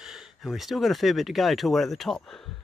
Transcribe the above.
And we've still got a fair bit to go till we're at the top.